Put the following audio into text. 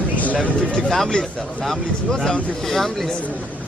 1150 families sir. ఫ్యామిలీస్లో 750 families.